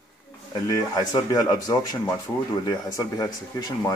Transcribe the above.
اللي حيصير بها ال absorption مال food واللي حيصير بها excretion مال.